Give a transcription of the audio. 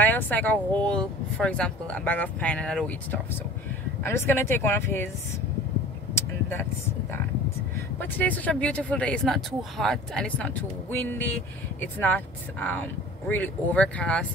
Buy us like a whole, for example, a bag of pine, and I don't eat stuff. So I'm just gonna take one of his, and that's that. But today's such a beautiful day. It's not too hot and it's not too windy. It's not really overcast.